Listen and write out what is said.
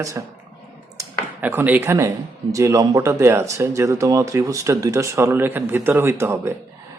আছে? এখন এখানে যে লম্বটা দেয়া আছে, যেহেতু তোমার ত্রিভুজটা দুইটা সরলরেখার ভিতরে হইতে হবে।